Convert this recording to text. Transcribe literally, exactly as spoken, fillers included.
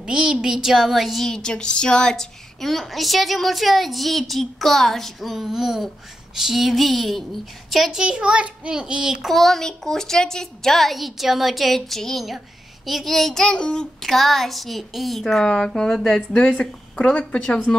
Бібі чамазічок сять. Сядь може діти кажу сівіні. Сядь і коміку, сядь дядя мачечиня. І книжен каші і. Так, молодець. Дивися, кролик почав знову.